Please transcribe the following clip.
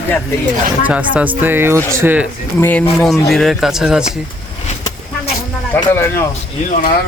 আচ্ছা, আস্তে আস্তে এই হচ্ছে মেন মন্দিরের কাছাকাছি।